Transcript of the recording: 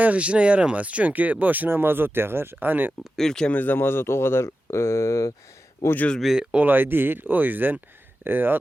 Ayak işine yaramaz. Çünkü boşuna mazot yakar. Hani ülkemizde mazot o kadar ucuz bir olay değil. O yüzden.